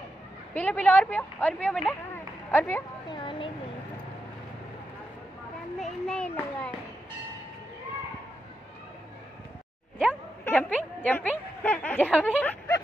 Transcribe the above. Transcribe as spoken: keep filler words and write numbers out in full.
P low P low और पियो और पियो बेटा, और पियो। नहीं लगा है। Jump jumping jumping jumping.